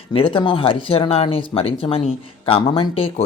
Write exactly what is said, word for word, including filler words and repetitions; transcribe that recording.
నిరతము హరిచరణాన్ని స్మరించమని కామమంటే.